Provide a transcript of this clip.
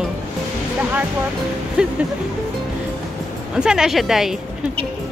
The artwork. Unsa na siya, day?